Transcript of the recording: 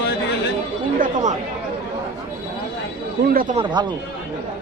কোনটা তোমার ভালো?